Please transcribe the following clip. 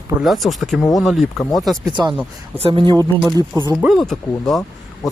Відправлятися ось такими наліпками. От я спеціально, оце мені одну наліпку зробили таку, да?